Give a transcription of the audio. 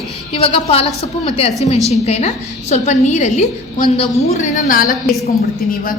ಇವಾಗ ಪಾಲಕ್ ಸೊಪ್ಪು ಮತ್ತು ಹಸಿಮೆಣ್ಸಿನ್ಕಾಯಿನ ಸ್ವಲ್ಪ ನೀರಲ್ಲಿ ಒಂದು 3ರಿಂದ 4 ಬೇಯಿಸ್ಕೊಂಡ್ಬಿಡ್ತೀನಿ ಇವಾಗ.